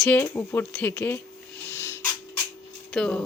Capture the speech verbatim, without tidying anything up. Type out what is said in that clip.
উপর থেকে। তো।